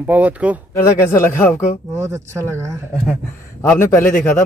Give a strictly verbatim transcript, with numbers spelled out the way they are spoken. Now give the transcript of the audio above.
चंपावत को। कैसा लगा आपको? बहुत अच्छा लगा। आपने पहले देखा था?